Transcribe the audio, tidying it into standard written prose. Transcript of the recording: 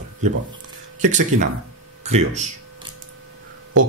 Λοιπόν, και ξεκινάμε. Κριός. Ο